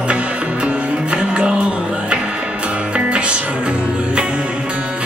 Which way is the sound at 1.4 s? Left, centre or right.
Centre.